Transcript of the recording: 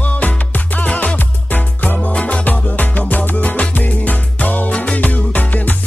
Come on, my bubble, come bubble with me. Only you can.